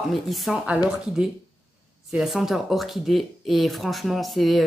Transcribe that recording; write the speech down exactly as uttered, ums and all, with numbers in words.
Mais il sent à l'orchidée. C'est la senteur orchidée. Et franchement, c'est.